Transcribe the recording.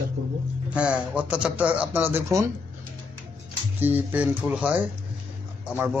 হ্যাঁ, অত্যাচারটা আপনারা দেখুন কি পেনফুল হয়। আমার।